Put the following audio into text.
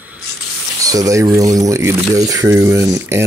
So they really want you to go through and